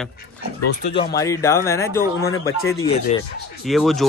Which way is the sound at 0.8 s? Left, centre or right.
Centre.